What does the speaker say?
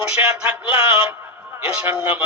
বসে থাকলাম। এশার নামাজ।